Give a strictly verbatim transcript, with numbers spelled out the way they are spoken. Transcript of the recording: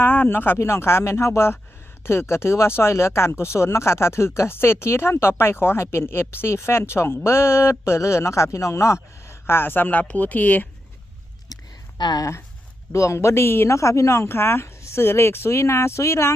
านเนาะค่ะพี่น้องคะแม่นเฮาบ่ ถือก็ถือว่าซอยเหลือการกุศลเนาะค่ะถ้าถือก็เศรษฐีท่านต่อไปขอให้เป็น FC แฟนช่องเบิร์ดเปิดเลยเนาะค่ะพี่น้องเนาะค่ะสำหรับผู้ที่ อ่า ดวงบ่ดีเนาะค่ะพี่น้องคะซื้อเลขซุยหนาซุยหลัง